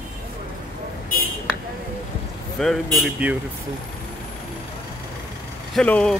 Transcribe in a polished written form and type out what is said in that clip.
Very, very beautiful. Hello.